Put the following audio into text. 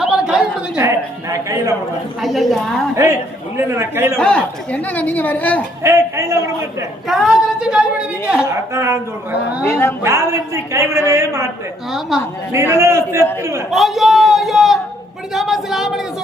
அப்புறம் கை விடுவீங்க. ஏய், நான் கையில விட மாட்டேன். ஐயா. ஏய், உண்மையில நான் கையில விட மாட்டேன். என்னங்க நீங்க வேற? ஏய், கையில விட மாட்டேன். காதலிச்சு கை விடுவீங்க. அதான் நான் சொல்றேன், காதலிச்சு கைவிடவே மாட்டேன். ஆமா. நீ செத்துருவேன். ஐயோ ஐயோ, இப்படிதான் சில ஆம்பளைங்க.